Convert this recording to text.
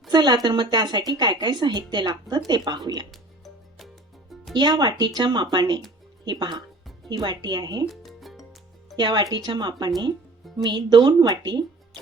चला तर मग त्यासाठी काय काय साहित्य लागतं ते पाहूया. या वाटीच्या मापाने, ही पहा, ही वाटी आहे, या वाटीच्या मापाने मी 2 वाटी.